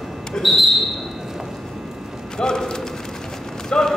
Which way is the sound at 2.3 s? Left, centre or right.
Left.